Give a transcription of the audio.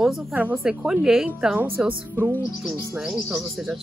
Para você colher então seus frutos, né? Então você já